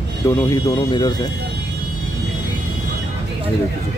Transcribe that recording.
दोनों ही दोनों मिरर्स हैं, ये देख लीजिए।